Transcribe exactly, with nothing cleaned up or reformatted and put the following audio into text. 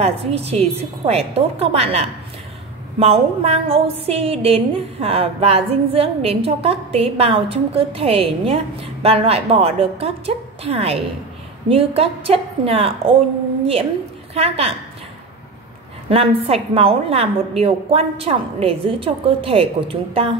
Và duy trì sức khỏe tốt các bạn ạ. Máu mang oxy đến và dinh dưỡng đến cho các tế bào trong cơ thể nhé, và loại bỏ được các chất thải như các chất ô nhiễm khác ạ. Làm sạch máu là một điều quan trọng để giữ cho cơ thể của chúng ta.